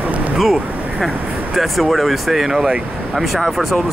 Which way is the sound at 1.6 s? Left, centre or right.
Centre.